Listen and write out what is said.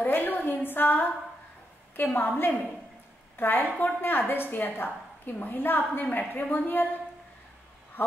घरेलू हिंसा के मामले में ट्रायल कोर्ट ने आदेश दिया था कि महिला अपने मैट्रिमोनियल।